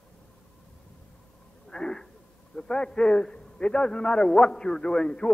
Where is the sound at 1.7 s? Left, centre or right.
Centre.